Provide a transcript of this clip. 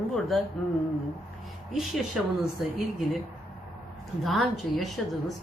Burada iş yaşamınızla ilgili daha önce yaşadığınız